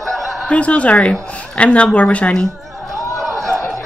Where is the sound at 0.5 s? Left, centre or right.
Left.